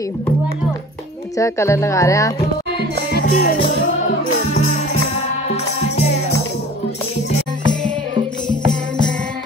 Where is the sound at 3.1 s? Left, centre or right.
Left.